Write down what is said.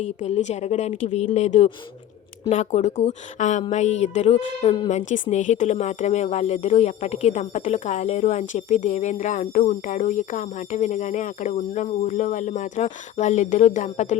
ఈ పెళ్లి జరగడానికి వీల్లేదు. నా కొడుకు ఆ అమ్మాయి ఇద్దరు మంచి స్నేహితులు మాత్రమే, వాళ్ళిద్దరూ ఎప్పటికీ దంపతులు కాలేరు అని చెప్పి దేవేంద్ర అంటూ ఉంటాడు. ఇక ఆ మాట వినగానే అక్కడ ఉన్న ఊర్లో వాళ్ళు మాత్రం వాళ్ళిద్దరూ దంపతులు.